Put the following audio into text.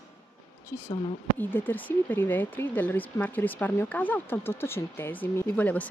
Ci sono i detersivi per i vetri del marchio Risparmio Casa a 88 centesimi. Li volevo.